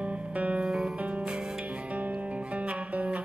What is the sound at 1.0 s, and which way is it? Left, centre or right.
Music, right.